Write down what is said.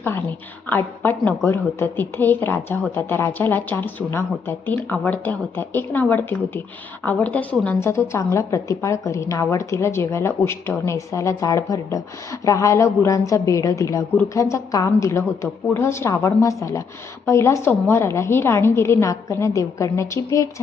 कहाणी. आटपाट नगर होतं. तिथे एक राजा होता. त्या राजाला चार सुना होत्या. तीन आवडत्या होत्या, एक नावडती होती. आवडत्या सुनांचा तो चांगला प्रतिपाळ करी. नावडतीला जेवायला उष्टं, नेसायला जाडभरडं, राहायला गुरांचा बेडं दिला. गुरख्यांचं काम दिलं होतं. पुढं श्रावण मास आला. पहिला सोमवार आला. ही राणी गेली नागकन्या देवकन्याची भेट.